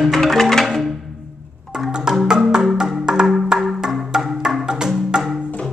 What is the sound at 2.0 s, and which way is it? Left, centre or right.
Music, centre.